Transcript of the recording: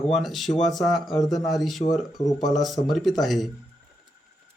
भगवान शिवाचा अर्धनारीश्वर रूपाला समर्पित आहे.